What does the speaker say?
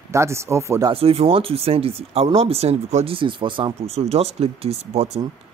That is all for that. So if you want to send it, I will not be sending because this is for sample. So you just click this button.